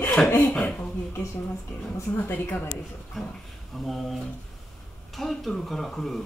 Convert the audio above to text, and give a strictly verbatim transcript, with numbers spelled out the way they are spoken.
はい、お見受けしますけれども、そのあたりいかがでしょうか。はい、あのタイトルから来る。